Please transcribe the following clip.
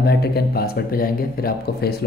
Biometric and password पे जाएंगे, फिर आपको फेस।